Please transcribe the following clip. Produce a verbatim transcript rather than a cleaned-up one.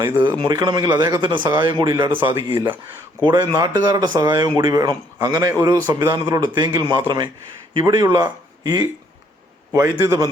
ഇത് മുറിക്കണമെങ്കിൽ അദ്ദേഹത്തിന്റെ സഹായം കൂടി ഇല്ലാണ്ട് സാധിക്കുകയില്ല. കൂടെ നാട്ടുകാരുടെ സഹായവും കൂടി വേണം. അങ്ങനെ ഒരു സംവിധാനത്തിലോട്ട് എത്തിയെങ്കിൽ മാത്രമേ ഇവിടെയുള്ള ഈ വൈദ്യുത ബന്ധം.